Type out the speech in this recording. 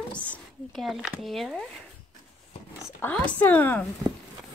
You got it there. It's awesome.